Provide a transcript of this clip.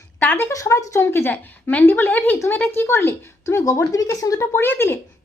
তা দেখে সবাই তো চমকে যায়। ম্যান্ডি বলে, এভি তুমি এটা কি করলে? তুমি গোবর দেবীকে সিঁদুরটা পরিয়ে দিলে?